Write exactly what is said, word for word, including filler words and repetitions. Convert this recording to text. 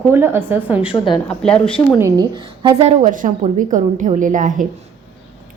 खोल असं संशोधन आपल्या ऋषीमुनींनी हजारो वर्षांपूर्वी करून ठेवलेलं आहे.